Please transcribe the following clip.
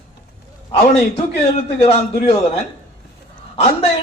அவனை தூக்கி நிறுத்துகிறான் துரியோதனன். அந்த